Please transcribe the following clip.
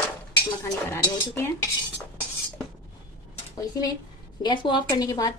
मखाने करारे हो चुके हैं। और इसी में गैस को ऑफ करने के बाद।